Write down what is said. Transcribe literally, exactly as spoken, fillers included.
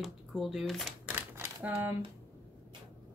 Cool dudes. Um,